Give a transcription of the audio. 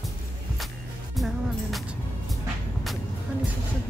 Now I'm in the honey.